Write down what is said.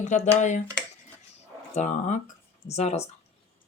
Виглядає. Так, зараз.